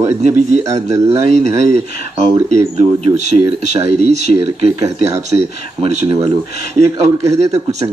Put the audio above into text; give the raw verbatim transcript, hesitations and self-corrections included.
अजनबी जी on the line है और एक दो जो शेर शायरी शेर के कहते हैं आपसे हमारे सुनने वालों, एक और कह दे तो कुछ।